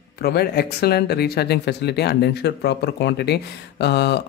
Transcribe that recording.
Provide excellent recharging facility and ensure proper quantity.